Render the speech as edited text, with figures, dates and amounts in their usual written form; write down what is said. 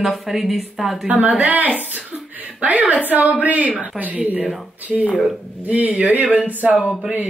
A fare di Stato. Ah, ma adesso? Ma io pensavo prima. Poi dite, no? Dio, Dio, io pensavo prima.